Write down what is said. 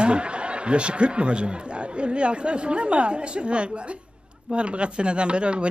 Yaşı 40 mı hacının? Ya 56 yaşında ama var birkaç seneden beri.